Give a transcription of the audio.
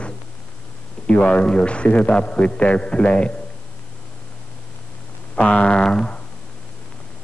You're seated up with their play.